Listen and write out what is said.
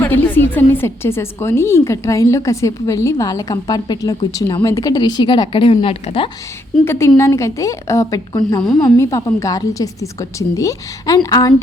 వెళ్ళి సీట్స్ అన్నీ సెట్ చేసేసుకొని ఇంకా ట్రైన్లో కాసేపు వెళ్ళి వాళ్ళ కంపార్ట్మెంట్లో కూర్చున్నాము. ఎందుకంటే రిషిగాడు అక్కడే ఉన్నాడు కదా. ఇంకా తినడానికైతే పెట్టుకుంటున్నాము. మమ్మీ పాపం గారెలు చేసి తీసుకొచ్చింది. And aunty.